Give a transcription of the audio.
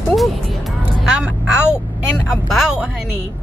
Ooh, I'm out and about, honey.